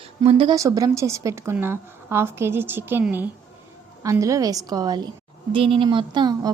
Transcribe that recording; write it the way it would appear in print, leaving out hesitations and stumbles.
ముందుగా శుభ్రం చేసి పెట్టుకున్న హాఫ్ కేజీ చికెన్ని అందులో వేసుకోవాలి. దీనిని మొత్తం.